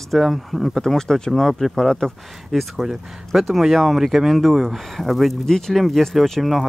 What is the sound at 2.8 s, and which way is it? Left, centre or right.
Speech, centre.